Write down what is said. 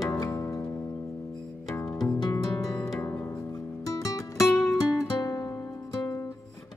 (no speech)